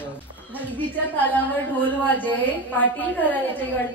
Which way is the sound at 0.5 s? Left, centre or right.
Centre.